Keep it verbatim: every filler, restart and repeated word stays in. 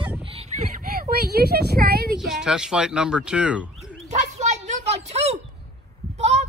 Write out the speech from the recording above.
Wait, you should try it again. This is test flight number two. Test flight number two. Bob.